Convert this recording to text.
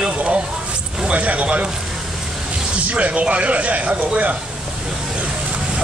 500，500只500了，一支来500了啦，这还五尾啊。